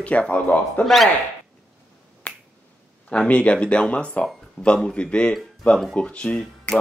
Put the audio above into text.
Que eu falo, gosto também. Amiga, a vida é uma só. Vamos viver, vamos curtir, vamos.